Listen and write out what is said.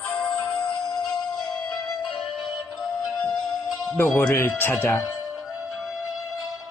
누구를 찾아.